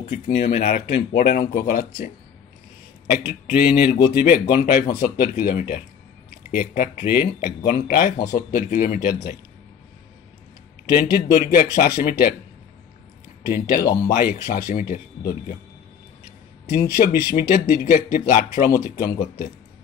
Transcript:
মৌখিক নিয়মের আরেকটা ইম্পর্টেন্ট অঙ্ক করাচ্ছে। একটি ট্রেনের গতিবেগ ঘন্টায় 75 কিলোমিটার। একটা ট্রেন এক ঘন্টায় 75 কিলোমিটার যায়। ট্রেনটির দৈর্ঘ্য 180 মিটার। ট্রেনটা লম্বায় 180 মিটার দৈর্ঘ্য। 320 মিটার দীর্ঘ একটি প্ল্যাটফর্ম অতিক্রম করতে।